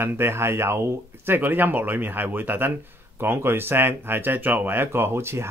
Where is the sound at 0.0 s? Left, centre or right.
Right.